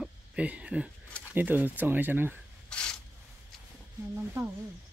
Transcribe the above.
Peb, neb tus txoos li cas no?